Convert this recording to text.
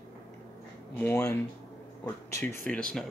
1 or 2 feet of snow.